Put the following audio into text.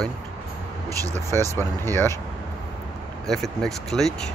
Which is the first one in here, if it makes click,